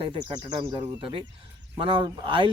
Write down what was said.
అయితే కట్టడం జరుగుతుంది. మనం ఆయిల్.